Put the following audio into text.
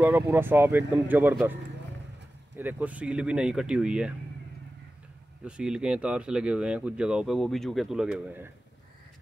पूरा का पूरा साफ एकदम ज़बरदस्त। ये देखो सील भी नहीं कटी हुई है, जो सील के तार से लगे हुए हैं कुछ जगहों पे, वो भी झुके तो लगे हुए हैं।